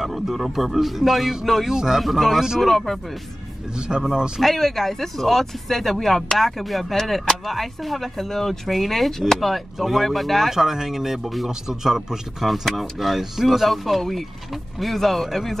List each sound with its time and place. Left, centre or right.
0.0 s speech: centre
1.7 s speech: centre
2.0 s speech: centre
3.7 s speech: right
4.4 s speech: centre
10.5 s speech: centre